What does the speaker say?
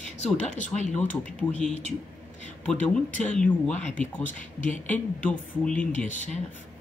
So that is why a lot of people hate you. But they won't tell you why, because they end up fooling themselves.